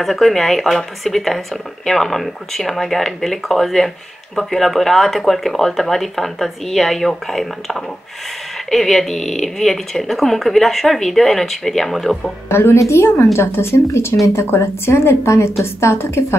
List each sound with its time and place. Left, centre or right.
0.0 s speech: centre
12.4 s a woman's voice: left